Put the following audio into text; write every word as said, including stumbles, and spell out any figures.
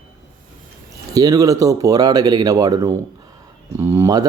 ఏనుగులతో పోరాడగలిగిన వాడును, మద.